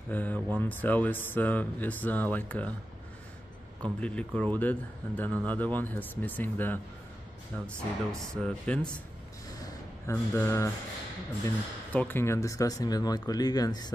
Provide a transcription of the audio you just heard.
One cell is completely corroded, and then another one has missing the, I would say, those pins. And I've been talking and discussing with my colleague, and he